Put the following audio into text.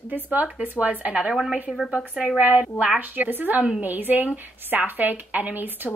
This book. This was another one of my favorite books that I read last year. This is amazing sapphic enemies to